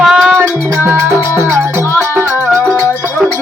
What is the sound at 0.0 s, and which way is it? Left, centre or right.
Music, centre.